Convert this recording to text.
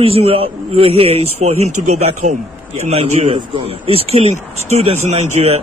Reason we're here is for him to go back home to Nigeria. He's killing students in Nigeria.